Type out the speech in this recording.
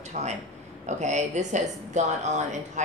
Time. Okay, this has gone on entirely.